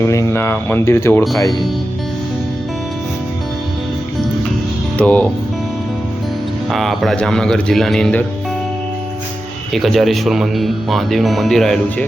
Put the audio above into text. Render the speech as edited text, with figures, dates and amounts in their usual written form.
શિવલિંગના મંદિરથી ઓળખાય છે. તો આ આપણા જામનગર જિલ્લાની અંદર એક હજારેશ્વર મહાદેવનું મંદિર આવેલું છે.